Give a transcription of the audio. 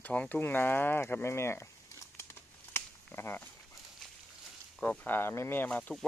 ท้องทุ่งนาครับแม่ๆ นะฮะ ก็พาแม่ๆมาทุก